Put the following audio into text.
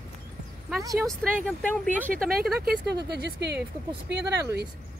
Mas tinha uns trem que não tem um bicho aí também, que daqueles que eu disse que ficou cuspindo, né, Luiz?